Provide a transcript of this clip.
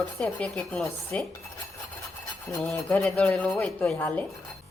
છે, પેકેટનો જ છે ને ઘરે દળેલો હોય તોય હાલે.